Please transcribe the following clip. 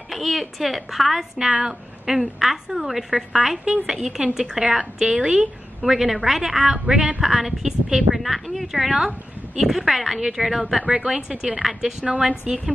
I want you to pause now and ask the Lord for 5 things that you can declare out daily. We're going to write it out. We're going to put on a piece of paper, not in your journal. You could write it on your journal, but we're going to do an additional one so you can